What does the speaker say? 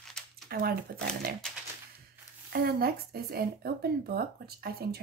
I wanted to put that in there. And then next is an open book, which I think